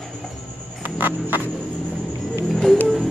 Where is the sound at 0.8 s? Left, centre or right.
Right.